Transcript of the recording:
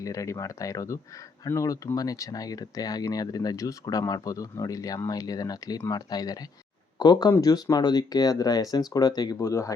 ಇಲ್ಲಿ ರೆಡಿ ಮಾಡ್ತಾ ಇರೋದು. ಹಣ್ಣುಗಳು ತುಂಬಾನೇ ಚೆನ್ನಾಗಿರುತ್ತೆ. ಹಾಗೆಯೇ ಅದರಿಂದ ಜ್ಯೂಸ್ ಕೂಡ ಮಾಡ್ಬೋದು. ನೋಡಿ, ಇಲ್ಲಿ ಅಮ್ಮ ಇಲ್ಲಿ ಅದನ್ನು ಕ್ಲೀನ್ ಮಾಡ್ತಾ ಇದ್ದಾರೆ. ಕೋಕಮ್ ಜ್ಯೂಸ್ ಮಾಡೋದಕ್ಕೆ ಅದರ ಎಸೆನ್ಸ್ ಕೂಡ ತೆಗಿಬೋದು.